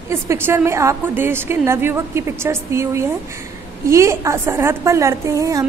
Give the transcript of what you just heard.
इस पिक्चर में आपको देश के नवयुवक की पिक्चर्स दी हुई है। ये सरहद पर लड़ते हैं।